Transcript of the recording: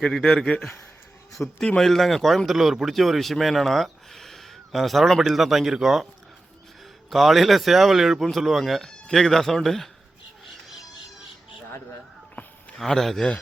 கேட்டுக்கிட்டே இருக்குது. சுற்றி மயில் தாங்க. கோயம்புத்தூரில் ஒரு பிடிச்ச ஒரு விஷயமே என்னென்னா, நாங்கள் சரவணம்பட்டியில் தான் தங்கியிருக்கோம். காலையில் சேவல் எழுப்புன்னு சொல்லுவாங்க. கேட்குதா சவுண்டு? ஆடாது.